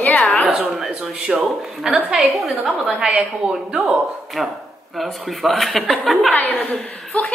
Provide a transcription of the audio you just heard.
Zo'n show. En dat ga je gewoon in de Ramadan, ga je gewoon door. Ja, nou, dat is een goede vraag. Hoe ga je dat doen? Vorig